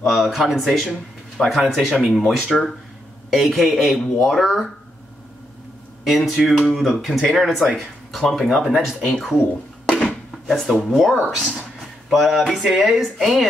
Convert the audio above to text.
Condensation. By condensation, I mean moisture, AKA water, into the container, and it's like clumping up, and that just ain't cool. That's the worst. But BCAAs and